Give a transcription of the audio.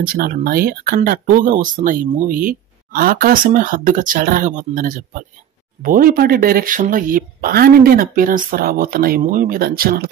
అంచనాలున్నాయి. అఖండ 2గా వస్తున్న ఈ మూవీ ఆకాశమే హద్దుగా చెలరేగబోతుందనే చెప్పాలి. బోయపాటి డైరెక్షన్ లో ఈ pan Indian appearance తో రాబోతున్న ఈ మూవీ మీద అంచనాలు.